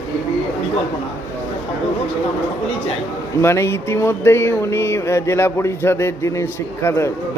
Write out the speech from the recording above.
পরিকল্পনা, সেটা সফল হোক, সেটা আমরা সকলেই চাই। মানে ইতিমধ্যেই উনি জেলা পরিষদের যিনি শিক্ষা